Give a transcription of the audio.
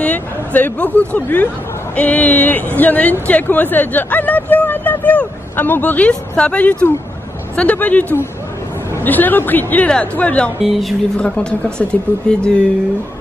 Vous avez beaucoup trop bu et il y en a une qui a commencé à dire I love you, I love you à mon Boris, ça va pas du tout. Ça ne va pas du tout. Je l'ai repris, il est là, tout va bien. Et je voulais vous raconter encore cette épopée de.